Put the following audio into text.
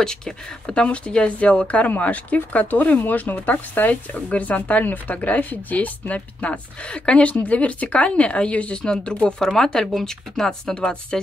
Потому что я сделала кармашки, в которые можно вот так вставить горизонтальную фотографию 10 на 15. Конечно, для вертикальной, а ее здесь надо другого формата, альбомчик 15 на 21.